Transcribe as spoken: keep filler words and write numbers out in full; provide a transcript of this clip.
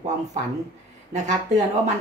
ความฝันนะคะ เตือนว่ามัน